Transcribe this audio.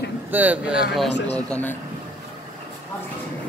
TVH on tuota niin.